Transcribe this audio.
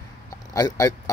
I